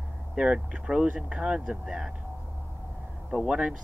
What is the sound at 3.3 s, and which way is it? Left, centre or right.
Speech, centre.